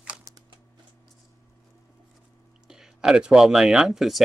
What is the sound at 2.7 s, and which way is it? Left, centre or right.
Speech, centre.